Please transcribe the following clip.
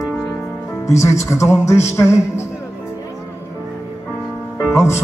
Wie es jetzt gerade unten steht. Glaubst.